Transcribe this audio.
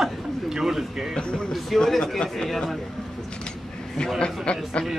¿Qué hubo les qué? ¿Qué hubo les qué se llaman?